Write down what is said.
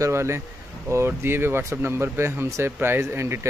करवा लें और दिए हुए व्हाट्सअप नंबर पे हमसे price and detail.